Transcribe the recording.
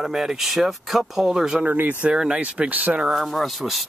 Automatic shift, cup holders underneath there, nice big center armrest with